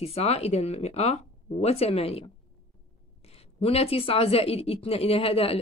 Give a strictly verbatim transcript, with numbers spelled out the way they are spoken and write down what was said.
تسعة، إذا مئة وثمانية. هنا تسعة زائد اثنان، إذا هذا.